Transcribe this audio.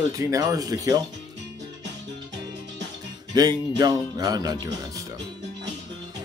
13 hours to kill. Ding dong. I'm not doing that stuff.